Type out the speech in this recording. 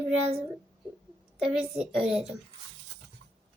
Biraz da biz örelim.